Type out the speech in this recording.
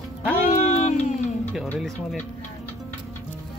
Ay! O, release mo ulit.